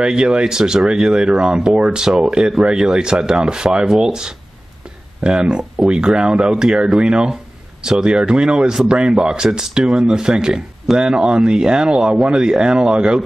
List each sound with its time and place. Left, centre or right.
0.0 s speech: right
2.0 s speech: centre
2.6 s speech: right